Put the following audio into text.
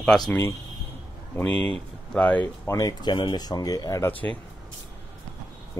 কাসমি, উনি প্রায় অনেক চ্যানেলের সঙ্গে অ্যাড আছে।